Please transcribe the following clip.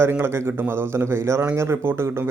കാര്യങ്ങളൊക്കെ കിട്ടും. അതുപോലെ തന്നെ ഫെയിലിയർ ആണെങ്കിൽ റിപ്പോർട്ട് കിട്ടും.